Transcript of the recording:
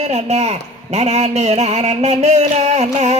நன்னா நானே நானே.